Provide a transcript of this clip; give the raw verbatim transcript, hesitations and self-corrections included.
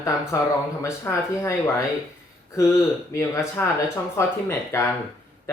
ตามครรลองธรรมชาติที่ให้ไว้ คือมีองคชาตและช่องคลอดที่แมทกัน